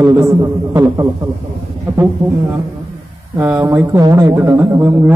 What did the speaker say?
Hello hello. അപ്പോൾ mic on ആയിട്ടിട്ടാണ്. അപ്പം.